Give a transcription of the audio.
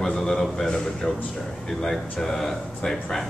Was a little bit of a jokester. He liked to play pranks.